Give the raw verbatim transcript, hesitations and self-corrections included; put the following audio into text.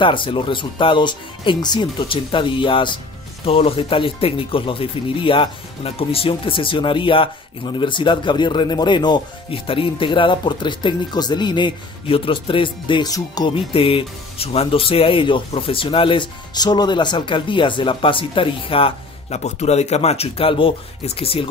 Darse los resultados en ciento ochenta días. Todos los detalles técnicos los definiría una comisión que sesionaría en la Universidad Gabriel René Moreno y estaría integrada por tres técnicos del I N E y otros tres de su comité, sumándose a ellos profesionales solo de las alcaldías de La Paz y Tarija. La postura de Camacho y Calvo es que si el